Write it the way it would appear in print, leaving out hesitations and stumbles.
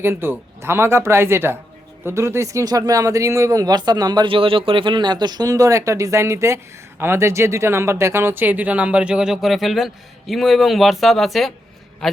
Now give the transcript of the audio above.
কিন্তু ধামাকা প্রাইস এটা। তো দ্রুত স্ক্রিনশট মেরে আমাদের ইমো এবং হোয়াটসঅ্যাপ নাম্বারে যোগাযোগ করে ফেলুন। এত সুন্দর একটা ডিজাইন নিতে আমাদের যে দুইটা নাম্বার দেখানো হচ্ছে, এই দুইটা নাম্বারে যোগাযোগ করে ফেলবেন। ইমো এবং হোয়াটসঅ্যাপ আছে। আর